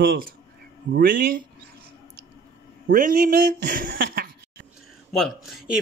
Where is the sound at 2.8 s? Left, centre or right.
Right.